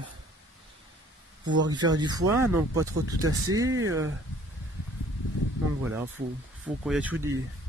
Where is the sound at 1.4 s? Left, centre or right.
Right.